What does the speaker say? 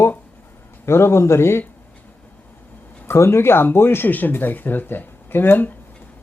여러분들이 근육이 안 보일 수 있습니다. 이렇게 될 때. 그러면